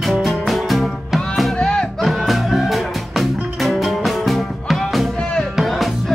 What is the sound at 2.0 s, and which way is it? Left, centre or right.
Music, centre.